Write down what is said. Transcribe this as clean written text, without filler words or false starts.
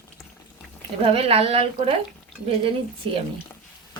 এভাবে লাল লাল করে ভেজে নিচ্ছি আমি।